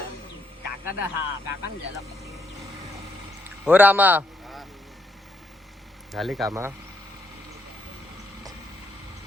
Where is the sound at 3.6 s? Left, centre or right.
Centre.